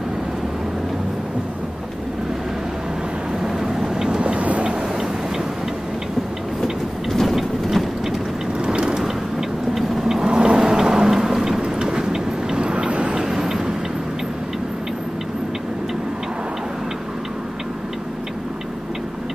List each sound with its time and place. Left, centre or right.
3.4 s vehicle: centre
4.2 s vehicle: right
6.6 s train: centre
7.3 s ratchet: centre
8.5 s vehicle: right
9.8 s vehicle: centre
10.3 s vehicle: right
13.2 s vehicle: centre